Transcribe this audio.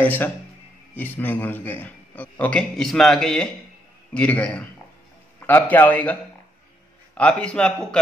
ऐसा इसमें घुस गया। ओके, इसमें आके ये गिर गया। अब क्या होएगा, आप इसमें आपको।